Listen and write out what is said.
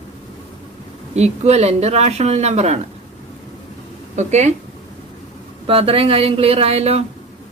Equivalent rational നമ്പറാണ്. Okay, അപ്പൊ അത്രയും കാര്യം ക്ലിയർ ആയല്ലോ.